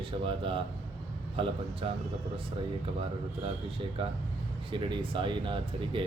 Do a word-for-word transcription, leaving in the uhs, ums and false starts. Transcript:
ವಿಶೇಷವಾದ ಫಲಪಂಚಾಮೃತ ಪುರಸ್ಸರ ಏಕವಾರ ರುದ್ರಾಭಿಷೇಕ ಶಿರಡಿ ಸಾಯಿನಾಥರಿಗೆ.